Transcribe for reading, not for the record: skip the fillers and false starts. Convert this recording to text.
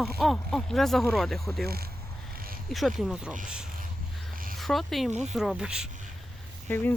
О, вже за городи ходив. І що ти йому зробиш? Що ти йому зробиш? Як він